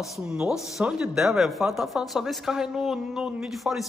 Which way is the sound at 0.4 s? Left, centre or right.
Centre.